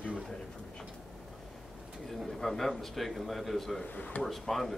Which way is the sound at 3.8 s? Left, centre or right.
Left.